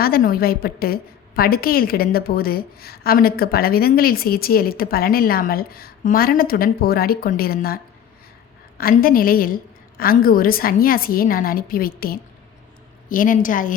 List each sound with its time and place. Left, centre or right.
0.0 s a woman's voice: left
8.8 s a woman's voice: left